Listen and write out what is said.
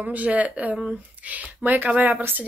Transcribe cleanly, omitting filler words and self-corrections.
Že moje kamera prostě.